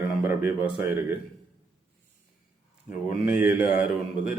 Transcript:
Number அப்படியே pass ஆகிருக்கு. 1769.